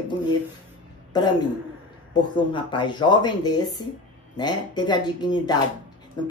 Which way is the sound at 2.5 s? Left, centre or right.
Centre.